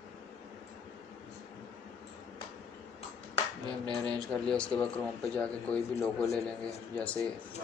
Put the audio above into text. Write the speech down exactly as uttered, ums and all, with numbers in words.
ये हमने अरेंज कर लिया। उसके बाद क्रोम पे जाके कोई भी लोगो ले लेंगे, जैसे।